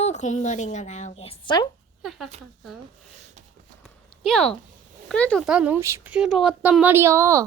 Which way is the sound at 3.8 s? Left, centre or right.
Centre.